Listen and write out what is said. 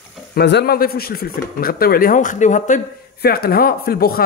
مازال ما نضيفوش الفلفل، نغطيو عليها ونخليوها طيب في عقلها في البخار.